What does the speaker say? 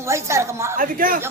வயசா இருக்குமா? அதுக்கு?